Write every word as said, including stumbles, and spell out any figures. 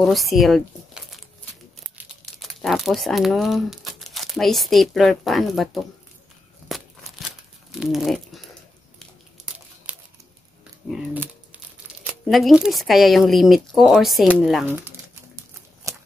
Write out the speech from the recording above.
Puro sealed. Tapos ano, may stapler pa. Ano ba to? Sandali. Yan. Nag-increase kaya yung limit ko or same lang?